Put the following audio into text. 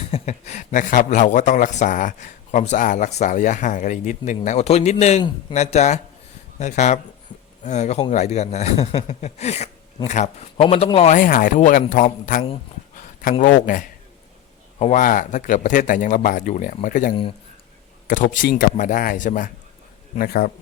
นะครับ เราก็ต้องรักษาความสะอาดรักษาระยะห่างกันอีกนิดนึงนะอดทนอีกนิดนึงนะจ๊ะ นะครับ ก็คงหลายเดือนนะ นะครับ เพราะมันต้องรอให้หายทั่วกัน ทั้งโลกไง เพราะว่าถ้าเกิดประเทศไหนยังระบาดอยู่เนี่ย มันก็ยัง กระทบชิ่งกลับมาได้ใช่ไหม นะครับ